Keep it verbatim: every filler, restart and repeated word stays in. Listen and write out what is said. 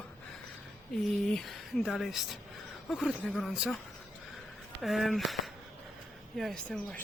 I dalej jest okrutnie gorąco. Em, ja jestem właśnie.